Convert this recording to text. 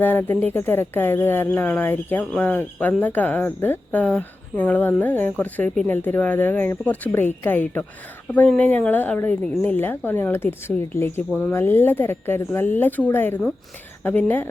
അന്നദാനത്തിന്റെയൊക്കെ തിരക്കായത് കാരണമായിരിക്കാം വന്ന ഇത് ഞങ്ങൾ വന്ന് കുറച്ച് പിന്നൽ തിരുവാതിര കഴിഞ്ഞപ്പോൾ കുറച്ച് ബ്രേക്കായിട്ടോ. അപ്പോൾ പിന്നെ ഞങ്ങൾ അവിടെ ഇരുന്നില്ല, ഞങ്ങൾ തിരിച്ച് വീട്ടിലേക്ക് പോന്നു. നല്ല തിരക്കായിരുന്നു, നല്ല ചൂടായിരുന്നു. പിന്നെ.